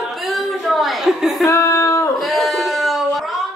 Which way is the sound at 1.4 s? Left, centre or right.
Left.